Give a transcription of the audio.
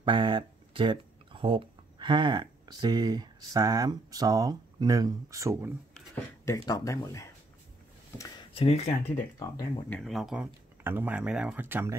8 7 6 5 4 3 2 1 0 เด็กตอบได้หมดเลย ทีนี้การที่เด็กตอบได้หมดเนี่ยเราก็อนุมานไม่ได้ว่าเขาจำได้